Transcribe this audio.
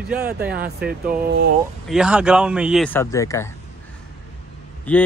जा रहा था यहाँ से तो यहाँ ग्राउंड में ये सब देखा है। ये।